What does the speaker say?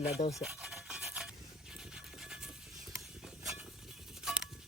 Dosa.